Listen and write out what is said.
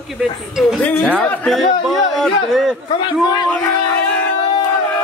Happy birthday to you.